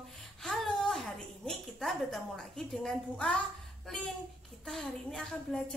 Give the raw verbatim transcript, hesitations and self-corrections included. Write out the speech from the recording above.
Halo, hari ini kita bertemu lagi dengan Bu Alin. Kita hari ini akan belajar.